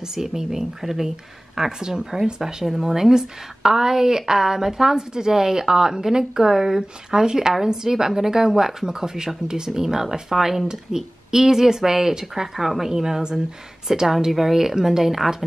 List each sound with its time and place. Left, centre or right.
0.1 s a woman's voice: centre